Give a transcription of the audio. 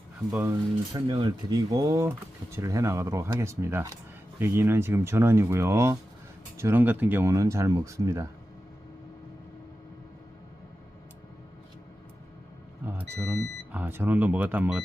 한번 설명을 드리고 교체를 해 나가도록 하겠습니다. 여기는 지금 전원이고요. 전원 같은 경우는 잘 먹습니다. 전원도 먹었다 안 먹었다.